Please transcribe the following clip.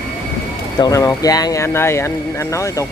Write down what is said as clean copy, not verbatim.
Tuột này một gian nha anh ơi, anh nói tuột.